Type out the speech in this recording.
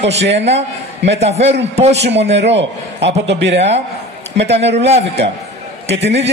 21 μεταφέρουν πόσιμο νερό από τον Πειραιά με τα νερουλάδικα. Και την ίδια